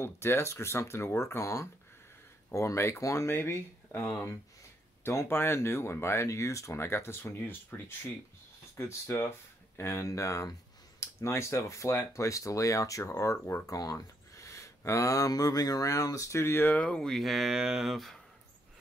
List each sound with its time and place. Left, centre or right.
0.0 s speech: left
16.7 s speech: centre